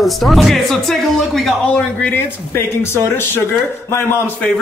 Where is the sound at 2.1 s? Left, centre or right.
Left.